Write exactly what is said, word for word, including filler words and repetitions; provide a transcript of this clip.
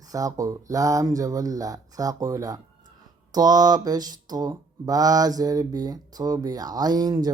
সাকু, লাম জবর লা, সাকুলা। ত পেশ তো, বা জের বি, থবি, আইন।